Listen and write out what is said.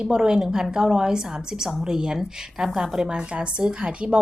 บริเวณ 1,932 เหรียญท่ามกลางปริมาณการซื้อขายที่เบา